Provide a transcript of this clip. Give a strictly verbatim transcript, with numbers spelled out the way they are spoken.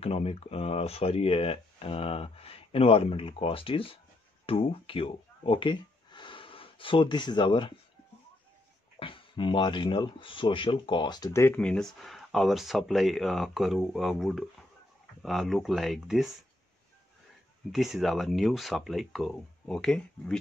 Economic uh, sorry uh, uh, environmental cost is two Q. Okay, so this is our marginal social cost. That means our supply uh, curve uh, would uh, look like this. This is our new supply curve, okay, which